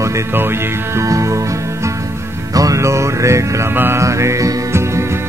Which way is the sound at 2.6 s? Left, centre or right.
Right.